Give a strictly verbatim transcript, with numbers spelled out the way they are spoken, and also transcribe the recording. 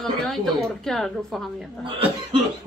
Om jag inte orkar, då får han äta.